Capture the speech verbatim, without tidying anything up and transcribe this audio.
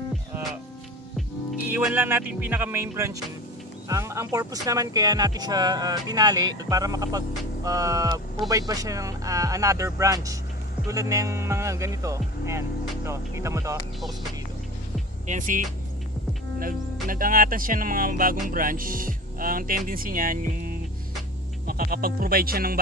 Uh, iiwan lang natin yung pinaka main branch. Ang, ang purpose naman kaya natin siya uh, tinali para makapag uh, provide pa siya ng uh, another branch. Tulad ng mga ganito. Ayan, ito, kita mo to, focus mo dito. Ayan, see, nag, nag-angatan siya ng mga bagong branch. Ang tendency niyan, yung makakapag-provide siya ng